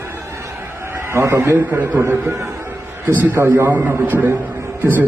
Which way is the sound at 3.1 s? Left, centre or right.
Right.